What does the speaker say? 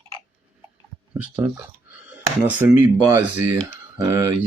Ось так. На самій базі.